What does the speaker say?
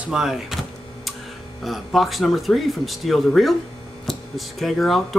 My box number 3 from Steel to Reel. This is Kegger Outdoor.